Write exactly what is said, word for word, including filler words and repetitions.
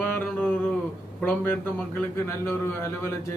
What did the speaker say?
ஒரு புலம்பெயர்ந்த மக்களுக்கு நல்ல ஒரு அலுவலை.